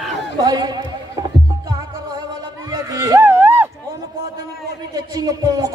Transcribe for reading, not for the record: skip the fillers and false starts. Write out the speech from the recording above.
भाई, ई कहाँ का रहे वाला बिया जी? हम कहतनी गोभी के चिंग पोंग।